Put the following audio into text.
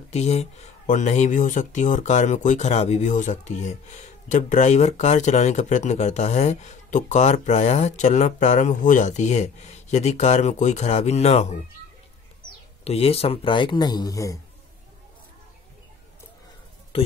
सकती है और नहीं भी हो सकती है और कार में कोई खराबी भी हो सकती है। जब ड्राइवर कार चलाने का प्रयत्न करता है तो कार प्रायः चलना प्रारंभ हो जाती है यदि कार में कोई खराबी ना हो। तो ये सांप्रायिक नहीं है। तो।